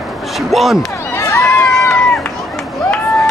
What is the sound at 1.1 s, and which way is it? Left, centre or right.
Crowd, left.